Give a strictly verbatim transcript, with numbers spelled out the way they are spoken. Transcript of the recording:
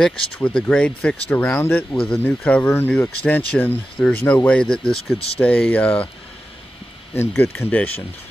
Fixed with the grade fixed around it with a new cover, new extension, there's no way that this could stay uh, in good condition.